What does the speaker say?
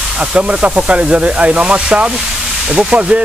A câmera está focalizando aí no amassado. Eu vou fazer